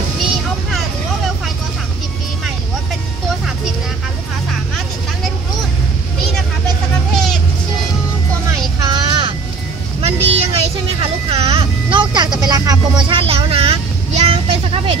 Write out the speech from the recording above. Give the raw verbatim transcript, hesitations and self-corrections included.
มีเอาผ่านหรือว่าเวลไฟตัว สามสิบ ปีใหม่หรือว่าเป็นตัว สามสิบ นะคะ ลูกค้าสามารถติดตั้งได้ทุกรุ่น นี่นะคะเป็น scuff plate ชื่อตัวใหม่ค่ะ มันดียังไงใช่ไหมคะลูกค้า นอกจากจะเป็นราคาโปรโมชั่นแล้วนะ ยังเป็น scuff plate.